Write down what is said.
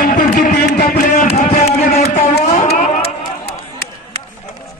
की टीम का प्लेयर सबसे आगे दौड़ता हुआ।